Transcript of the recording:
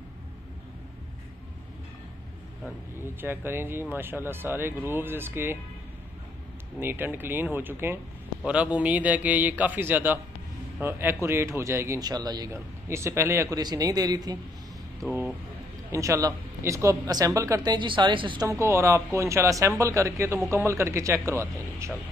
हाँ जी, ये चेक करें जी, माशाल्लाह सारे ग्रूव्स इसके neat and clean हो चुके हैं और अब उम्मीद है कि ये काफ़ी ज़्यादा एक्यूरेट हो जाएगी इंशाल्लाह। ये गन इससे पहले एक्यूरेसी नहीं दे रही थी, तो इंशाल्लाह इसको अब असेंबल करते हैं जी सारे सिस्टम को, और आपको इंशाल्लाह असेंबल करके तो मुकम्मल करके चेक करवाते हैं इंशाल्लाह।